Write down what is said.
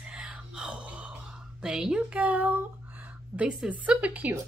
Oh, there you go. This is super cute.